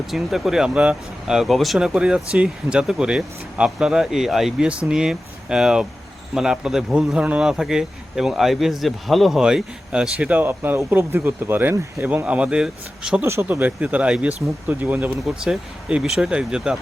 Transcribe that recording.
চিন্তা করে আমরা গবেষণা করে যাচ্ছি, যাতে করে আপনারা এই আইবিএস নিয়ে মানে আপনাদের ভুল ধারণা না থাকে এবং আইবিএস যে ভালো হয় সেটাও আপনারা উপলব্ধি করতে পারেন। এবং আমাদের শত শত ব্যক্তি তারা আইবিএস মুক্ত জীবনযাপন করছে, এই বিষয়টা যাতে।